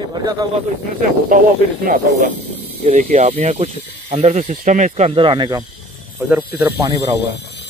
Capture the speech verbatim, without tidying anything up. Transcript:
भर जाता होगा तो इसमें से होता हुआ फिर इसमें आता होगा। ये देखिए आप, यहाँ कुछ अंदर से सिस्टम है इसका अंदर आने का, इधर की तरफ पानी भरा हुआ है।